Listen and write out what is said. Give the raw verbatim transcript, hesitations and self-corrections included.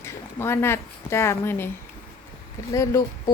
หมอนัดจ้ามื้อนี้ ก็เลยลุกปลุก